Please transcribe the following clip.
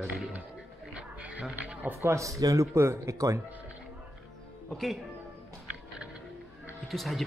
Bilik ni. Ha? Of course, jangan lupa aircon. Okay. Itu sahaja.